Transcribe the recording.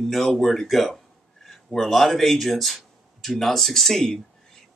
Know where to go. Where a lot of agents do not succeed.